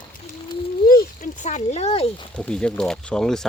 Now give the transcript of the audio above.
อุ้ย เป็นสันเลย ทั้งพีจักดอกสองหรือส